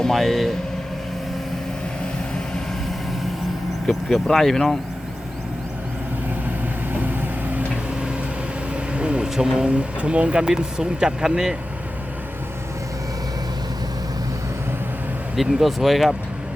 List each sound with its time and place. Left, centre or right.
0.0 s speech: centre
3.8 s speech: centre
8.7 s vehicle: right
9.3 s speech: centre
15.4 s speech: centre